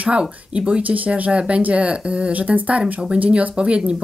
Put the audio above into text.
Mszał i boicie się, że ten stary mszał będzie nieodpowiedni, bo